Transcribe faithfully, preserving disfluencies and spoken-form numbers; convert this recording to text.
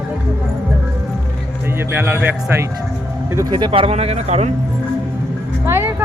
এই যে মেলার ব্যাক সাইড, কিন্তু খেতে পারবো না কেন? কারণ বাইরের।